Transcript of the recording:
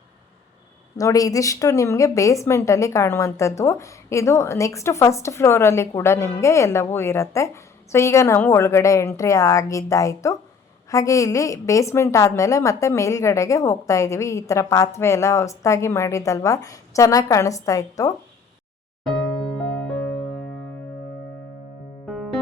ನೋಡಿ, ಇದಿಷ್ಟು ನಿಮಗೆ ಬೇಸ್ಮೆಂಟಲ್ಲಿ ಕಾಣುವಂಥದ್ದು. ಇದು ನೆಕ್ಸ್ಟ್ ಫಸ್ಟ್ ಫ್ಲೋರಲ್ಲಿ ಕೂಡ ನಿಮಗೆ ಎಲ್ಲವೂ ಇರುತ್ತೆ. ಸೊ ಈಗ ನಾವು ಒಳಗಡೆ ಎಂಟ್ರಿ ಆಗಿದ್ದಾಯಿತು. ಹಾಗೆ ಇಲ್ಲಿ ಬೇಸ್ಮೆಂಟ್ ಆದಮೇಲೆ ಮತ್ತೆ ಮೇಲ್ಗಡೆಗೆ ಹೋಗ್ತಾ ಇದ್ದೀವಿ. ಈ ಥರ ಪಾತ್ವೆ ಎಲ್ಲ ಹೊಸದಾಗಿ ಮಾಡಿದ್ದಲ್ವ, ಚೆನ್ನಾಗಿ ಕಾಣಿಸ್ತಾ ಇತ್ತು.